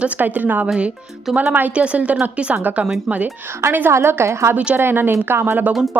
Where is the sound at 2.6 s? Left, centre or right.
Right.